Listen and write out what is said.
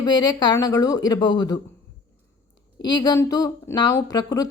ಬೇರೆ ಕಾರಣಗಳೂ ಇರಬಹುದು. ಈಗಂತೂ ನಾವು ಪ್ರಕೃತಿ.